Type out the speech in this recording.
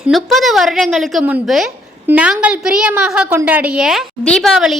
30 வருடங்களுக்கு முன்பு நாங்கள் பிரியமாக கொண்டாடிய தீபாவளி.